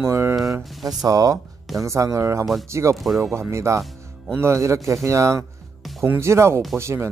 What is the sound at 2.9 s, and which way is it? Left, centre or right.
Speech, centre.